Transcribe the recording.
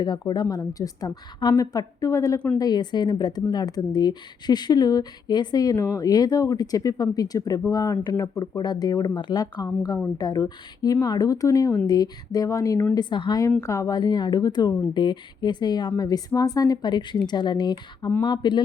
కూడా మనం చూస్తాం. ఆమె పట్టు వదలకుండా యేసయ్యను బ్రతిమలాడుతుంది. శిష్యులు యేసయ్యను ఏదో ఒకటి చెప్పి పంపించు ప్రభువా అంటున్నప్పుడు కూడా దేవుడు మరలా కామ్గా ఉంటారు. ఈమె అడుగుతూనే ఉంది, దేవా నీ నుండి సహాయం కావాలని అడుగుతూ ఉంటే యేసయ్య ఆమె విశ్వాసాన్ని పరీక్షించాలని, అమ్మా పిల్లలు.